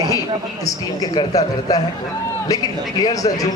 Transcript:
ही इस टीम के करता धरता है, लेकिन प्लेयर्स जो।